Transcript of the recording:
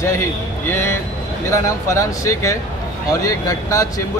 जय हिंद। ये मेरा नाम फरहान शेख है और ये घटना चेंबूर।